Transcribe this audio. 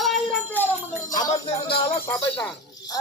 1000 பேர் அமர்ந்திருந்தாலும் சபைதான்.